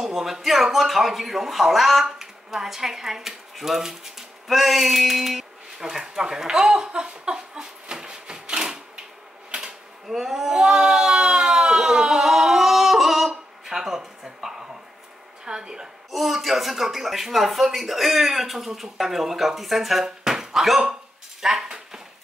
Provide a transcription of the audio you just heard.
我们第二锅糖已经融好啦，我把它拆开。准备，让开，让开，让开。哦！哇！插到底再拔好了。插到底了。哦，第二层搞定了，还是蛮分明的。哎呦，冲冲冲！下面我们搞第三层，Go，来。